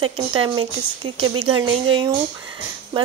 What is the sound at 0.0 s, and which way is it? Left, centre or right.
Speech, centre.